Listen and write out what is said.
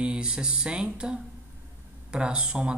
60 para a soma.